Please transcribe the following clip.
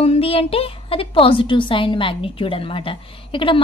ఉంది అంటే అది positive sign magnitude అనమాట. ఇక్కడ.